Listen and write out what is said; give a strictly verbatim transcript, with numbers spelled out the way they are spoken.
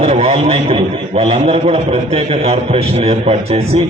వాల్మీకులు వాళ్ళందరూ కూడా ప్రత్యేక కార్పొరేషన్లు ఏర్పాటు చేసి.